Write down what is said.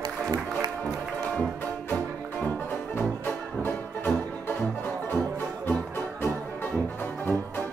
(no speech)